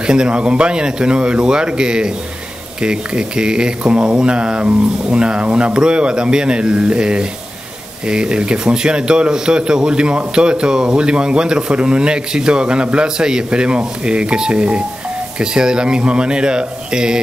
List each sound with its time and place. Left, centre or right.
0.0 s speech: centre